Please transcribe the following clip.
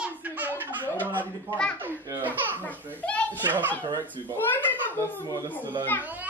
You don't have to depart. Yeah. She'll have to correct you, but that's more or less the line.